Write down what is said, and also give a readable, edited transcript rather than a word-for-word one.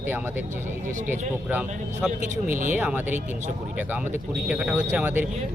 আমাদের যে এই যে স্টেজ প্রোগ্রাম সব কিছু মিলিয়ে আমাদের এই 320 টাকা। আমাদের 20 টাকাটা হচ্ছে আমাদের।